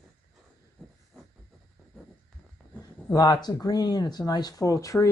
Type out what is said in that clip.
Lots of green. It's a nice full tree.